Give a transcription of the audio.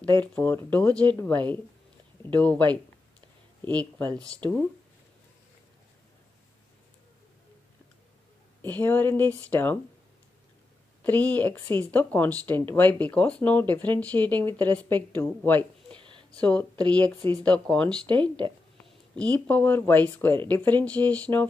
Therefore, dou z by dou y equals to, here in this term 3x is the constant. Why? Because now differentiating with respect to y. So 3x is the constant, e power y square, differentiation of